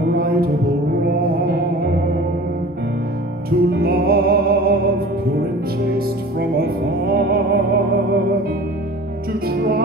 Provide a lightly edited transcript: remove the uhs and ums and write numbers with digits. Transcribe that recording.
Unrightable wrong, to love pure and chaste from afar, to try.